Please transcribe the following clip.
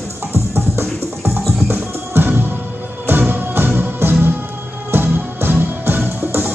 (no speech)